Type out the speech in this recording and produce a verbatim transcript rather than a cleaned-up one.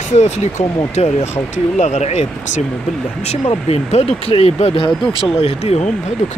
في, في les commentaires يا خوتي، والله غير عيب، اقسم بالله ماشي مربين بهذوك العباد هذوك، ان شاء الله يهديهم هذوك.